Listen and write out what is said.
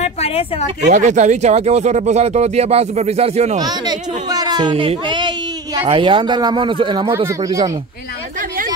Me parece, va. Igual que esta bicha, va que vos sos responsable todos los días, vas a supervisar, ¿sí o no? Sí. Ahí anda en la moto supervisando.